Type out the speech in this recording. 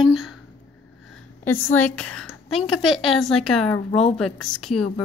It's like, think of it as like a Rubik's Cube.